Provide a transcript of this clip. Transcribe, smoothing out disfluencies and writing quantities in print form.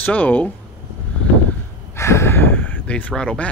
So they throttle back.